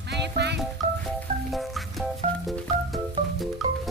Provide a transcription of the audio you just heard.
ไปไป